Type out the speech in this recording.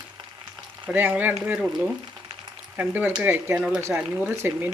ഇവിടെ ഞങ്ങൾ രണ്ടുപേരുള്ളൂ. രണ്ടുപേർക്ക് കഴിക്കാനുള്ള. പക്ഷേ 500 ചെമ്മീൻ.